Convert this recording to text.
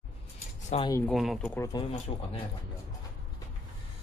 最後のところ止めましょうかね、バイヤーの。